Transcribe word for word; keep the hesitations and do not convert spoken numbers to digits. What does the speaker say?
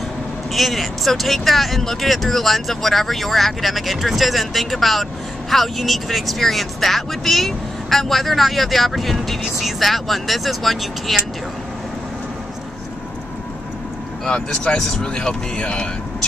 In it. So take that and look at it through the lens of whatever your academic interest is and think about how unique of an experience that would be and whether or not you have the opportunity to seize that one. This is one you can do. Uh, this class has really helped me uh,